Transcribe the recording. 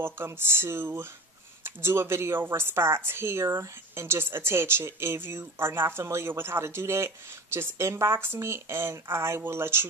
Welcome to do a video response here and just attach it. If you are not familiar with how to do that, just inbox me and I will let you